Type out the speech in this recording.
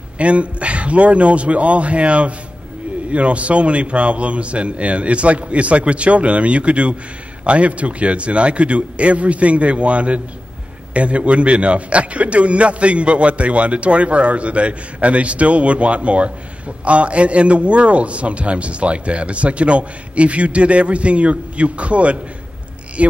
And Lord knows we all have, so many problems, and it's like with children. I mean, I have two kids, and I could do everything they wanted, and it wouldn't be enough. I could do nothing but what they wanted 24 hours a day, and they still would want more. And the world sometimes is like that. It's like, if you did everything you could, it